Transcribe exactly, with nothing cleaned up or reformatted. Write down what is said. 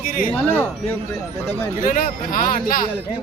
పెద్ద.